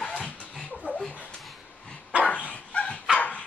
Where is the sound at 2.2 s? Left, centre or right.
Left.